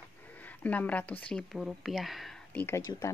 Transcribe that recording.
600.000 rupiah, 3 juta.